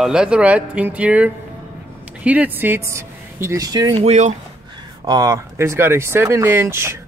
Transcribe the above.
Leatherette interior, heated seats, heated steering wheel. It's got a 7-inch.